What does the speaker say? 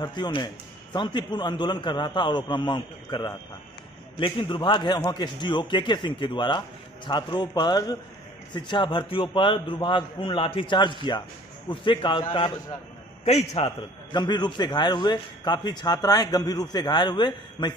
भर्तियों ने शांतिपूर्ण आंदोलन कर रहा था और अपना मांग कर रहा था, लेकिन दुर्भाग्य है वहाँ के SDO KK Singh के द्वारा छात्रों पर, शिक्षा भर्तियों पर दुर्भाग्यपूर्ण लाठीचार्ज किया। उससे कई छात्र गंभीर रूप से घायल हुए, काफी छात्राएं गंभीर रूप से घायल हुए। मैं।